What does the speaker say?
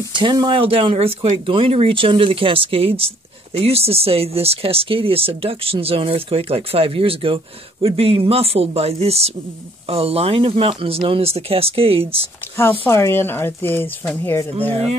10-mile down earthquake going to reach under the Cascades. They used to say this Cascadia subduction zone earthquake, like 5 years ago, would be muffled by this line of mountains known as the Cascades. How far in are these from here to there?